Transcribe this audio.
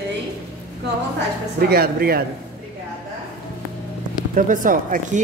Fica à vontade, pessoal. Obrigado, obrigado. Obrigada. Então, pessoal, aqui